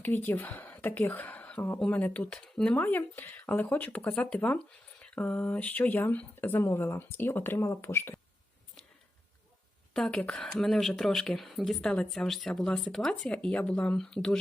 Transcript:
Квітів таких у мене тут немає, але хочу показати вам, що я замовила і отримала поштою. Так як мене вже трошки дістала ця вже була ситуація, і я була дуже